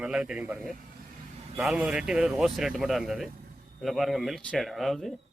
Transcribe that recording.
நல்லாவே தெரியும் பாருங்கள். நார்மல் வெரைட்டி வெறும் ரோஸ் ரெட் மட்டும் இருந்தது. இதில் பாருங்கள், மில்க் ஷேட், அதாவது.